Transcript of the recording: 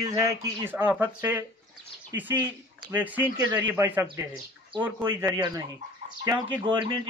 है कि इस आफत से इसी वैक्सीन के ज़रिए बच सकते हैं और कोई ज़रिया नहीं, क्योंकि गवर्नमेंट।